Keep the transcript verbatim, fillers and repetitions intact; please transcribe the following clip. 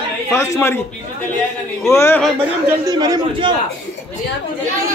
First Maryam. ओए होए मरियम जल्दी, मरियम उठ जाओ।